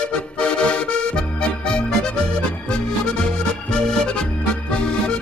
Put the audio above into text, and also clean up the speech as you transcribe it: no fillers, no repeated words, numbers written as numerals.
(no speech)